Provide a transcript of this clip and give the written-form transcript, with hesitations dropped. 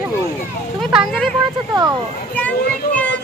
তুমি পাঞ্জাবি পরেছো তো?